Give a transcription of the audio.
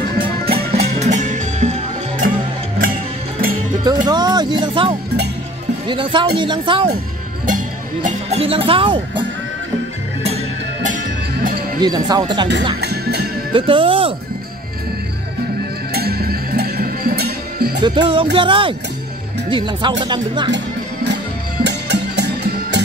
Từ từ thôi, nhìn đằng sau. Nhìn đằng sau, nhìn đằng sau. Nhìn đằng sau. Nhìn đằng sau, ta đang đứng lại. Từ từ. Từ từ ông Việt ơi. Nhìn đằng sau, ta đang đứng lại.